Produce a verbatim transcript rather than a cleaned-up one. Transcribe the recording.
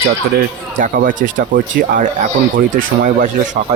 চত্বরের দেখাবার চেষ্টা করছি। আর এখন ঘড়িতে সময় বাজলো সকাল।